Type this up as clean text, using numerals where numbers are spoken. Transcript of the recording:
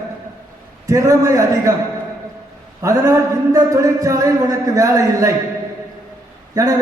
திறமை அதிகம், அதனால் இந்த தொழிற்சாலையில் உனக்கு வேலை இல்லை. எனவே.